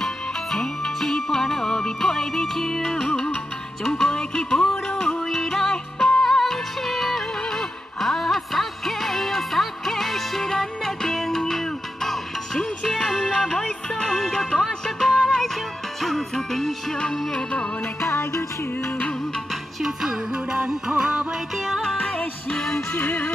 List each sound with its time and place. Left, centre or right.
0.0 s music: centre
13.9 s music: centre
19.8 s music: centre
21.0 s music: right
22.5 s music: centre
22.9 s music: left